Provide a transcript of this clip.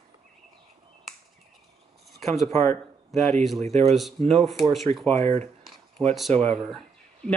Comes apart that easily. There was no force required whatsoever.